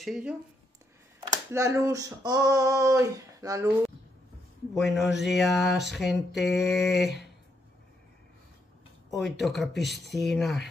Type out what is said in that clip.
La luz, ¡ay! La luz. Buenos días, gente. Hoy toca piscina.